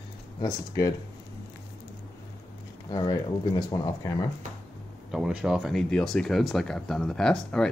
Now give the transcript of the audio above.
Unless it's good. All right, I'll open this one off camera. Don't want to show off any DLC codes like I've done in the past. All right.